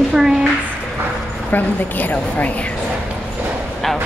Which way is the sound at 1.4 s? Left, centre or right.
Left.